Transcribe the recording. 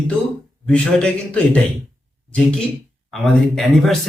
কিন্তু বিষয়টা কিন্তু এটাই যে কি আমাদের অ্যানিভার্সারি।